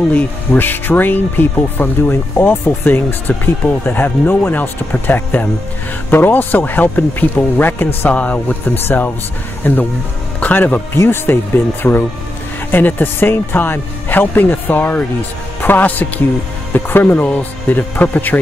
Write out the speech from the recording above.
Only restrain people from doing awful things to people that have no one else to protect them, but also helping people reconcile with themselves and the kind of abuse they've been through, and at the same time helping authorities prosecute the criminals that have perpetrated.